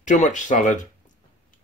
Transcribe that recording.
Too much salad.